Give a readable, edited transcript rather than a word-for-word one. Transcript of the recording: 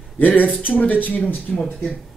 얘를 X축으로 대칭 이동시키면 어떻게?